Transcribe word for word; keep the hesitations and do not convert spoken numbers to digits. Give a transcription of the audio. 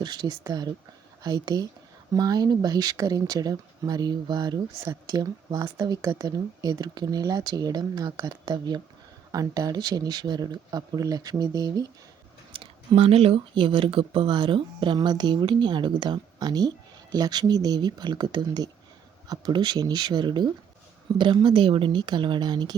సృష్టిస్తారు. అయితే మాయను బహిష్కరించడం మరియు వారు సత్యం, వాస్తవికతను ఎదుర్కొనేలా చేయడం నా కర్తవ్యం అంటాడు శనీశ్వరుడు. అప్పుడు లక్ష్మీదేవి మనలో ఎవరు గొప్పవారో బ్రహ్మదేవుడిని అడుగుదాం అని లక్ష్మీదేవి పలుకుతుంది. అప్పుడు శనీశ్వరుడు బ్రహ్మదేవుడిని కలవడానికి.